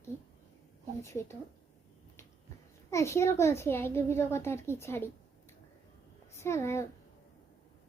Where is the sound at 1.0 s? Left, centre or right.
Centre.